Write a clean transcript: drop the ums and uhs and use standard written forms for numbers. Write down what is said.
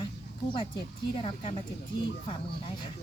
ผู้บาดเจ็บที่ได้รับการบาดเจ็บที่ฝ่ามือได้ค่ะ